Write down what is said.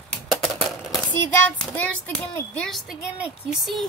See, there's the gimmick. There's the gimmick. You see?